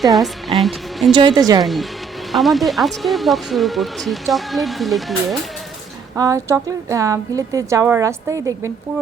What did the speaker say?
Us and enjoy the journey. আমাদের আজকের blog শুরু করছি চকলেট ভিলে দিয়ে। চকলেট ভিলেতে যাওয়ার রাস্তায় দেখবেন পুরো।